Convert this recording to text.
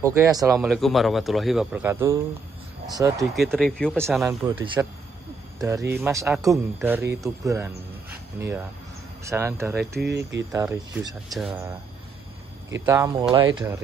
Oke, assalamualaikum warahmatullahi wabarakatuh. Sedikit review pesanan body set dari Mas Agung dari Tuban. Ini ya, pesanan udah ready, kita review saja. Kita mulai dari